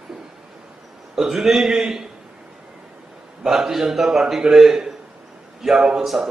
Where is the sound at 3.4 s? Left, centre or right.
Centre.